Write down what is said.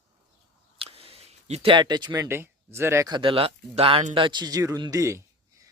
इथे अटॅचमेंट आहे. जर एखाद्याला दांडाची जी रुंदी आहे.